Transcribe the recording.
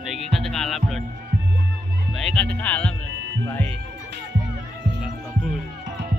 Iki kate kalap lho. Baik kate kalap lho. Baik. Mbak Babul.